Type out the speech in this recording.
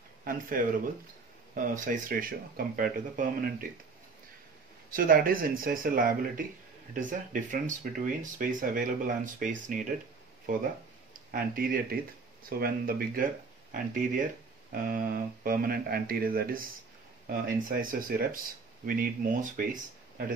Unfavorable size ratio compared to the permanent teeth. So that is incisal liability. It is a difference between space available and space needed for the anterior teeth. So when the bigger anterior, permanent anterior, that is incisors erupts, we need more space. That is